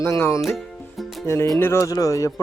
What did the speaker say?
అందంగా ఉంది. నేను ఇన్ని రోజులు ఎప్పుడు.